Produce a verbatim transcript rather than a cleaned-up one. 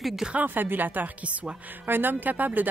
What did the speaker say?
Plus grand fabulateur qui soit, un homme capable.